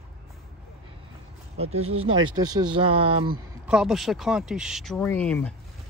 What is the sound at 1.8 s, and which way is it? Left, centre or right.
Speech, right.